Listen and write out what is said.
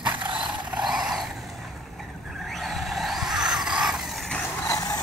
(no speech)